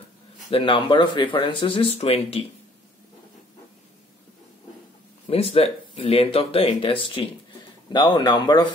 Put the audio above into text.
The number of references is 20, means the length of the entire string. Now number of